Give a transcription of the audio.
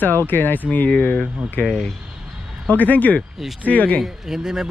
Okay, nice to meet you. Okay. Okay, thank you. See you again. Hindi mein.